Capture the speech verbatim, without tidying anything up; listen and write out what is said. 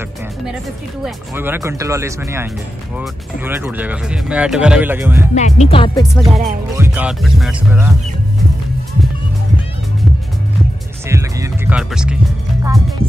सकते हैं। मेरा बावन है। वही बना क्विंटल वाले इसमें नहीं आएंगे, वो झूला टूट जाएगा फिर। मैट वगैरह भी लगे हुए हैं। मैट नहीं, कारपेट्स वगैरह है। वही कारपेट्स मैट्स वगैरह सेल लगी है इनकी कारपेट्स की। कारपेट्स।